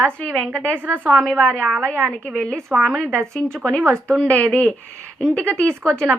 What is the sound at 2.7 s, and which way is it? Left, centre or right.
Speech, right.